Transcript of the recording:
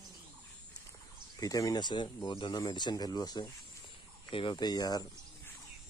Vitamin আছে, বহুত ধৰণৰ মেডিচিন ভেলু আছে। সেইবাবে ইয়াৰ।